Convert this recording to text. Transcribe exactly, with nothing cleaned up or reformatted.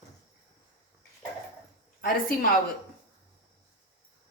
அரிசி மாவு.